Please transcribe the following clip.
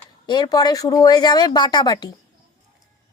এরপরে শুরু হয়ে যাবে বাটাবাটি।